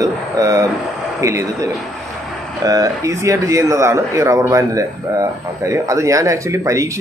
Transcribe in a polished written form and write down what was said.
Heal ചെയ്ത് തരും. Easy ആയിട്ട് ചെയ്യുന്നതാണ് ഈ റബ്ബർ ബാൻഡിന്റെ കാര്യം. അത് ഞാൻ ആക്ച്വലി.